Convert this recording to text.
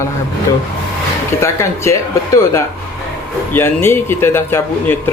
Lah betul. Kita akan cek betul tak. Yang ni kita dah cabut neutral.